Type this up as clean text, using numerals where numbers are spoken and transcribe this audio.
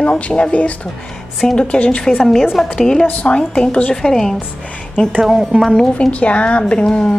Não tinha visto, sendo que a gente fez a mesma trilha só em tempos diferentes. Então, uma nuvem que abre,